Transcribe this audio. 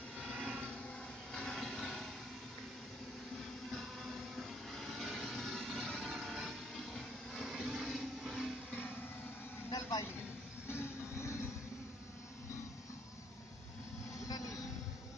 Signal পাইনি। ওটা নিস।